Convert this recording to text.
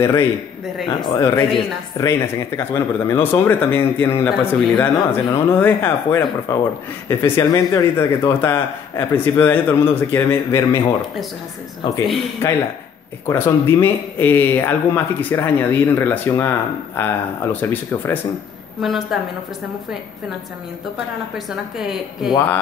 De rey. De reyes. Ah, o de reyes. Reinas. Reinas en este caso. Bueno, pero también los hombres también tienen la posibilidad, ¿no? O sea, no nos deja afuera, por favor. Especialmente ahorita que todo está a principio de año, todo el mundo se quiere ver mejor. Eso es así, eso es Ok. así. Kayla, corazón, dime algo más que quisieras añadir en relación a los servicios que ofrecen. Bueno, también ofrecemos financiamiento para las personas que